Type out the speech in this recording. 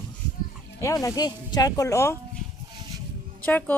Ayaw lagi. Charcoal oh. Charcoal.